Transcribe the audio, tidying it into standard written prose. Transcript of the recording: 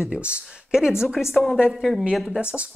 Deus. Queridos, o cristão não deve ter medo dessas